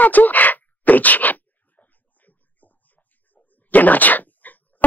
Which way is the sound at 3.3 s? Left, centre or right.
Left.